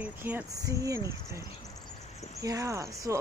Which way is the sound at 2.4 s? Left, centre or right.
Right.